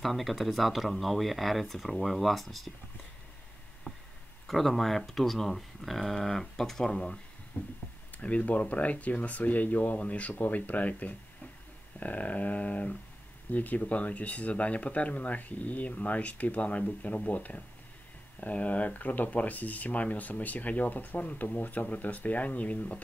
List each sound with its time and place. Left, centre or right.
0.0 s speech: centre
3.9 s a sound: left
4.5 s speech: centre
7.5 s speech: left